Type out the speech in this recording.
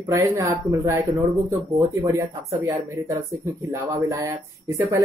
Price में आपको मिल रहा है एक नोटबुक, तो बहुत ही बढ़िया थम्स अप यार मेरी तरफ से, क्योंकि लावा भी लाया है। इससे पहले।